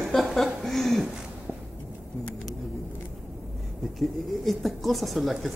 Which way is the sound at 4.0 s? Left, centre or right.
Centre.